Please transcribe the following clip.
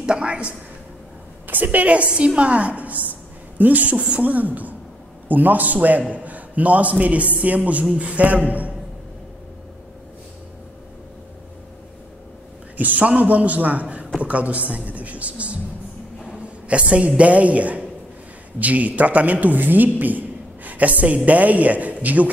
Mais, que você merece mais. Insuflando o nosso ego, nós merecemos o inferno. E só não vamos lá por causa do sangue de Jesus. Essa ideia de tratamento VIP, essa ideia de o